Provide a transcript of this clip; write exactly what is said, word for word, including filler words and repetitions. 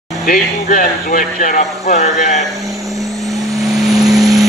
Dayton Grenswich out of Fergus.